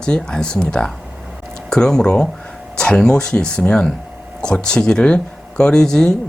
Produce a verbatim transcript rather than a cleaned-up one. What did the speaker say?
않습니다. 그러므로 잘못이 있으면 고치기를 꺼리지.